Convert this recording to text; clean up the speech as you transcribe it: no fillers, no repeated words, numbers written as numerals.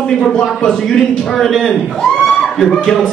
Something for Blockbuster. You didn't turn it in. You're guilty.